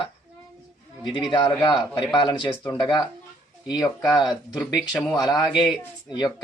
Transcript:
విధి విధాలుగా పరిపాలన చేస్తుండగా ఈ యొక్క దుర్భిక్షము అలాగే ఈ యొక్క.